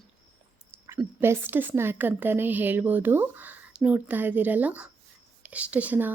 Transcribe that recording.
Best snack ಅಂತಲೇ ಹೇಳ್ಬೋದು. ನೋಡ್ತಾ ಇದ್ದೀರಲ್ಲ, ಎಷ್ಟು ಚೆನ್ನಾಗಿ.